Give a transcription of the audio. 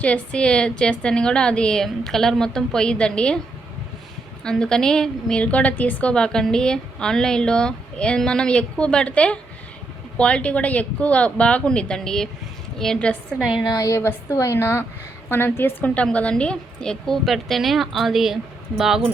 చేస్తేనే కూడా అది కలర్ మొత్తం పోయిద్దండి. అందుకని మీరు కూడా తీసుకోబాకండి ఆన్లైన్లో. మనం ఎక్కువ పెడితే క్వాలిటీ కూడా ఎక్కువ బాగుండిద్దండి. ఏ డ్రెస్సునైనా ఏ వస్తువు అయినా మనం తీసుకుంటాం కదండి, ఎక్కువ పెడితేనే అది.